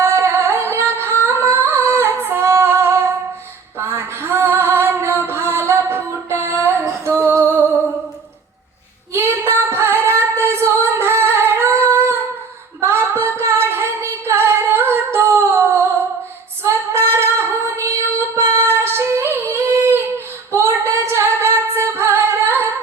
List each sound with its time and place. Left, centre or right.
0.0 s music: right
1.5 s singing: right
3.8 s female singing: right
5.2 s music: right
9.1 s female singing: right
12.8 s singing: right
16.6 s female singing: right